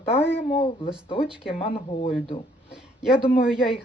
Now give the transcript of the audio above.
Таємо в листочки мангольду. Я думаю, я їх